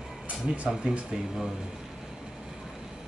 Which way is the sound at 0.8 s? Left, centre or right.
Right.